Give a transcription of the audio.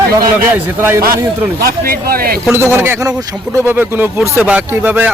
লগে লগে আইছে, তারা নিয়ন্ত্রণ। কোনো দোকান কি এখনো সম্পূর্ণভাবে কোনো পড়ছে বা কিভাবে?